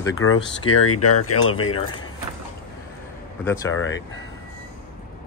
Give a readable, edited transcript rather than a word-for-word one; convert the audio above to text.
The gross, scary, dark elevator. But that's all right.